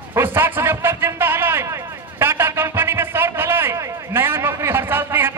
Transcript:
उ शख्स जब तक जिंदा हलै, टाटा कंपनी में शर्त हलै, नया नौकरी हर साल दी।